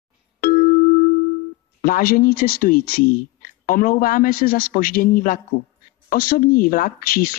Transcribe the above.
Vážení cestující, omlouváme se za zpoždění vlaku. Osobní vlak číslo